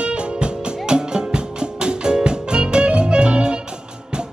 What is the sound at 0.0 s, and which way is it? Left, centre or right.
Music, right.